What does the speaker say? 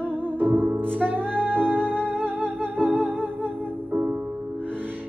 Time.